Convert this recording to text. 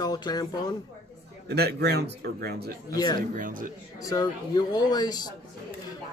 Clamp on. And that grounds it. I Yeah. say grounds it. So you always.